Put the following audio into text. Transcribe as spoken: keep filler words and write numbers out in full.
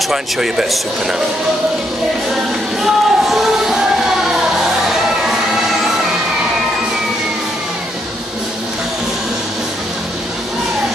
Try and show you a bit of Supernanny.